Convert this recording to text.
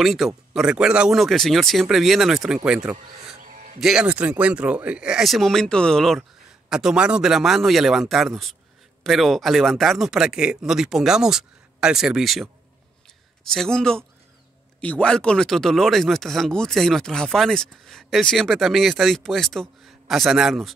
Bonito, nos recuerda a uno que el Señor siempre viene a nuestro encuentro. Llega a nuestro encuentro, a ese momento de dolor, a tomarnos de la mano y a levantarnos, pero a levantarnos para que nos dispongamos al servicio. Segundo, igual con nuestros dolores, nuestras angustias y nuestros afanes, Él siempre también está dispuesto a sanarnos.